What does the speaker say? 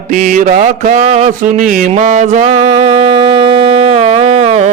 ती राखा सुनी माझा.